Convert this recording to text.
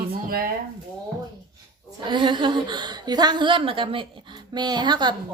4 โมงแล้ว โอ้ย อยู่ทางเฮือนน่ะก็แม่เฮาก็